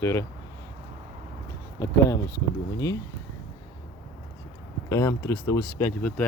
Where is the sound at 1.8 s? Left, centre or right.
Centre.